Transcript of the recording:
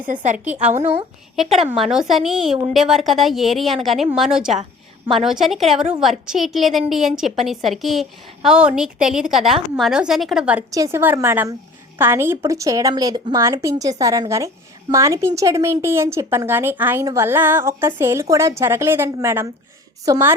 చేసేసరికి అవును ఇక్కడ మనోజ్ అని ఉండేవారు కదా ఏరియా అనగానే మనోజ్ అని ఇక్కడ ఎవరు వర్క్ చేయట్లేదండి అని చెప్పనేసరికి, ఓ నీకు తెలియదు కదా మనోజ్ అని ఇక్కడ వర్క్ చేసేవారు మేడం, కానీ ఇప్పుడు చేయడం లేదు, మానిపించేశారని. కానీ మానిపించేయడం ఏంటి అని చెప్పాను. కానీ ఆయన వల్ల ఒక్క సేల్ కూడా జరగలేదంట మేడం. సుమారు.